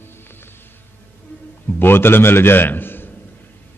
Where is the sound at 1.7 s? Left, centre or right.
Left.